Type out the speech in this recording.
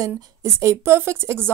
Is a perfect example.